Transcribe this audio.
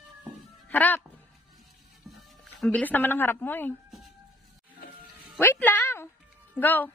Harap. Ang bilis naman ng harap mo eh. Wait lang! Go.